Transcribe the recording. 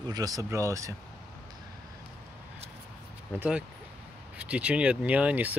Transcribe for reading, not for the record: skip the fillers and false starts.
Уже собрался. А так, в течение дня они.